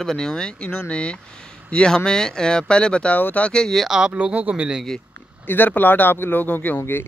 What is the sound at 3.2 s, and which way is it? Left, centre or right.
Speech, left.